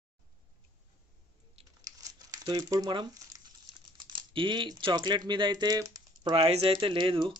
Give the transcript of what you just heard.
So ఇప్పుడు మనం ఈ చాక్లెట్ మీద అయితే ప్రైస్ అయితే లేదు.